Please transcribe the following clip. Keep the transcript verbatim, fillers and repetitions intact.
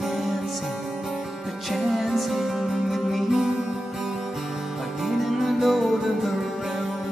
Dancing, a chancing with me, again in the load of the round.